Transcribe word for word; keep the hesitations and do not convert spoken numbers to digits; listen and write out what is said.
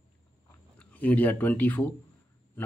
Eight za twenty four.